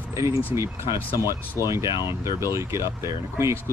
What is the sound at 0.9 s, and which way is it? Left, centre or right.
Speech, left.